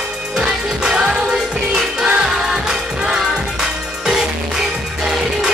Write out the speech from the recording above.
Like you'll always be mine. Baby, baby.